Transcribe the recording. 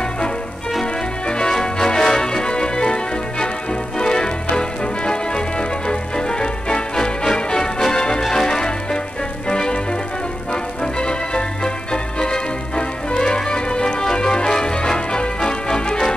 (no speech)